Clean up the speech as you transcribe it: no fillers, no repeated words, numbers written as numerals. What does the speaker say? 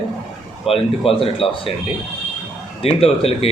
వాళ్ళ ఇంటి కొలతలు ఇట్లా వస్తాయండి. దీంట్లో వచ్చేకి.